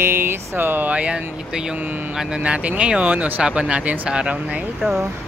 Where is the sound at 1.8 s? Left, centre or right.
Right.